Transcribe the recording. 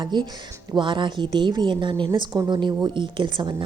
ವಾರಾಹಿ ದೇವಿಯನ್ನು ನೆನೆಸ್ಕೊಂಡು ನೀವು ಈ ಕೆಲಸವನ್ನು.